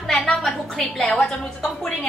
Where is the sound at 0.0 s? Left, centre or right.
Centre.